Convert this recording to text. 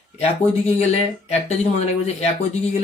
একই দিকে গেলে একটা জিনিস মনে রাখবে যে একই দিকে গেলে।